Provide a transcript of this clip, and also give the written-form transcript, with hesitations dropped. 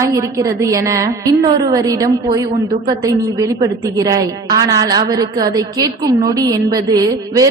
இருக்கிறது என இன்னொருவரிடம் போய் உன் துக்கத்தை நீ வெளிப்படுத்துகிறாய். ஆனால் அவருக்கு அதை கேட்கும் நொடி என்பது.